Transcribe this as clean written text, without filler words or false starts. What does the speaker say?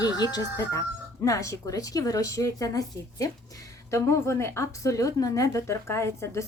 Її чистота. Наші курочки вирощуються на сітці, тому вони абсолютно не доторкаються до